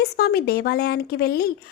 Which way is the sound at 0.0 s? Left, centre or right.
Left.